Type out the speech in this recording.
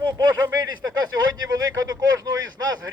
Божа милість така сьогодні велика до кожного із нас.